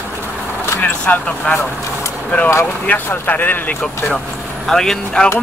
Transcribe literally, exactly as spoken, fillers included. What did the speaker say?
Sin el salto, claro. Pero algún día saltaré del helicóptero. Alguien, algún